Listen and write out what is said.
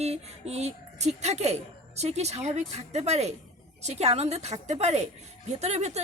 ঠিক থাকে? সে কি স্বাভাবিক থাকতে পারে? সে কি আনন্দে থাকতে পারে? ভেতরে ভেতরে।